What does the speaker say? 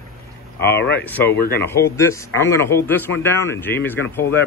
All right, so we're gonna hold this. I'm gonna hold this one down and Jamie's gonna pull that